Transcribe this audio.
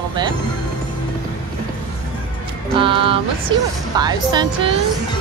Little bit. Let's see what 5 cents is.